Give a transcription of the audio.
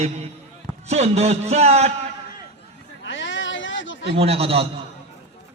সুন্দর শট ইমন একাদশ।